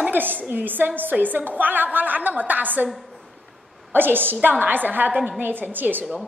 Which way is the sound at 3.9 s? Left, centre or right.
Right.